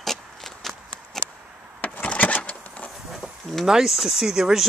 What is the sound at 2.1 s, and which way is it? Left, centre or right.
Vehicle, left.